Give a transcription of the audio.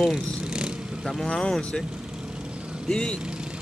11. Estamos a 11 y